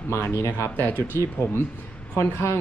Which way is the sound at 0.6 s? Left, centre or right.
Left.